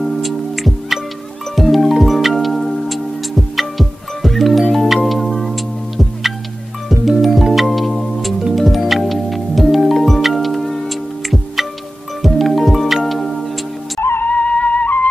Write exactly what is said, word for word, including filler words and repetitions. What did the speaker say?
(no speech)